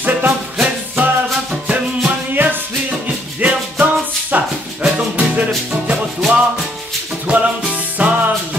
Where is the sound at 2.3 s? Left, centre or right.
Right.